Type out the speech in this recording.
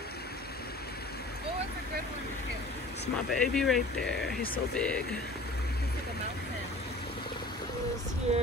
Oh, it's a good one too. It's my baby right there. He's so big. He's like a mountain. Is here.